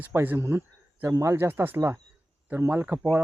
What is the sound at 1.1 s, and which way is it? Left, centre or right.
Speech, right.